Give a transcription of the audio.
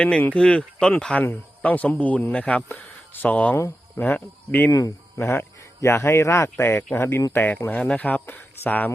หนึ่งคือต้นพันธุ์ต้องสมบูรณ์นะครับ2นะฮะดินนะฮะอย่าให้รากแตกนะฮะดินแตกนะครับ3